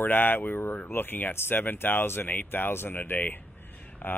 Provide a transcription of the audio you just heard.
That, we were looking at 7,000, 8,000 a day.